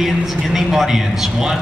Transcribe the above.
In the audience, one.